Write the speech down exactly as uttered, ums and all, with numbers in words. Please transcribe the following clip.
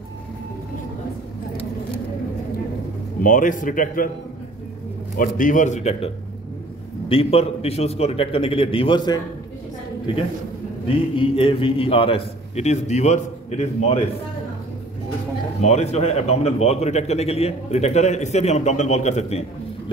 Morris retractor और डीवर्स retractor. Deeper tissues को retract करने के लिए डीवर्स है, ठीक है, D E A V E R S, it is Deavers, it is Morris. Morris जो है एब्डोमिनल वॉल को रिट्रैक्ट करने के लिए रिट्रैक्टर है, इससे भी हम एब्डोमिनल वॉल कर सकते हैं।